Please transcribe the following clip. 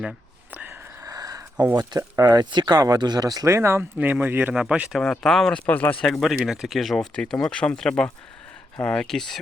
От, цікава дуже рослина, неймовірна. Бачите, вона там розповзлася, як барвінок такий жовтий. Тому якщо вам треба якісь